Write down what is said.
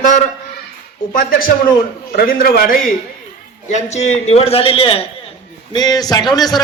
तर उपाध्यक्ष म्हणून रवींद्र वाढई यांची निवड झालेली आहे. मी साठवणे सर.